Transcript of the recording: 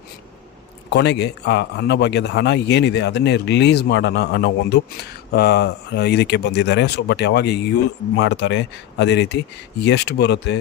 ಕೊನೆಗೆ ಆ ಅನ್ನಭಾಗ್ಯದ ಹಣ ಏನಿದೆ ಅದನ್ನೇ ರಿಲೀಸ್ ಮಾಡೋಣ ಅನ್ನೋ ಒಂದು ಇದಕ್ಕೆ ಬಂದಿದ್ದಾರೆ. ಸೊ ಬಟ್ ಯಾವಾಗ ಮಾಡ್ತಾರೆ, ಅದೇ ರೀತಿ ಎಷ್ಟು ಬರುತ್ತೆ.